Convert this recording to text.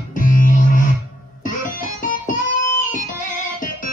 (no speech)